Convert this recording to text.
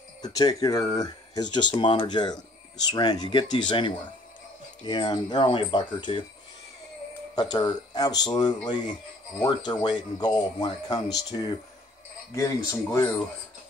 Particular is just a monojet syringe. You get these anywhere, and they're only a buck or two, but they're absolutely worth their weight in gold when it comes to getting some glue.